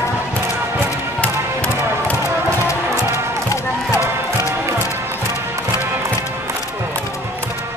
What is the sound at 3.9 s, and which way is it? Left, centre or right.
Music, right.